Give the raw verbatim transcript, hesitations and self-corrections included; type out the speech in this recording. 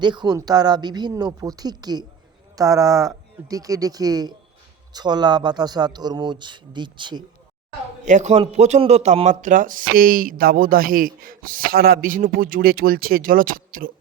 দেখুন, তারা বিভিন্ন পথিককে তারা ডেকে ডেকে ছোলা, বাতাসা, তরমুজ দিচ্ছে। এখন প্রচণ্ড তাপমাত্রা, সেই দাবদাহে সারা বিষ্ণুপুর জুড়ে চলছে জলছত্র।